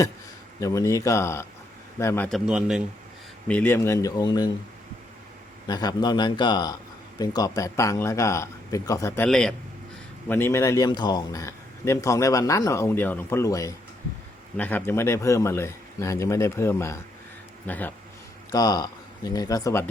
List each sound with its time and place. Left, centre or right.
0.6 s a man's voice: centre
5.6 s a man's voice: centre